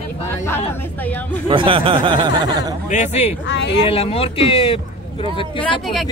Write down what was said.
Apágame esta llama. Bessy, y el amor que profetiza por ti.